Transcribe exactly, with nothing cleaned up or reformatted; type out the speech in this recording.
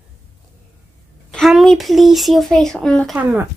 Can we please see your face on the camera?